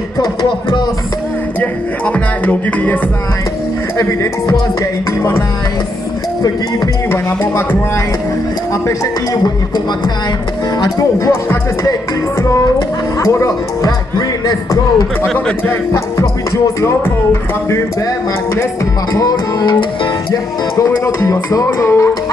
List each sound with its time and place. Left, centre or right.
0.2 s speech: left
1.6 s music: left
4.0 s music: left
11.0 s music: left
13.8 s speech: left
15.3 s music: left
16.8 s music: left
19.1 s music: left
20.7 s music: left